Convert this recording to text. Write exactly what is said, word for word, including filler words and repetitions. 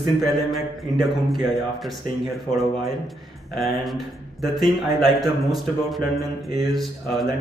दिन पहले मैं इंडिया घूम के आया after staying here for a while, and the thing I like the most about London is.